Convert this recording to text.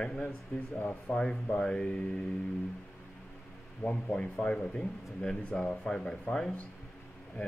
Magnets, these are 5 by 1.5 I think, and then these are 5 by 5s.